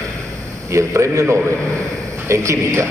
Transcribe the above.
Y el premio Nobel en Química.